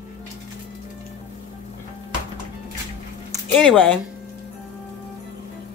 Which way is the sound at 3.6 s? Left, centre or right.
Centre.